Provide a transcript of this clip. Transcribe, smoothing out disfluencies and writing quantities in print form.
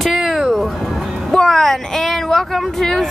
2, 1, and welcome to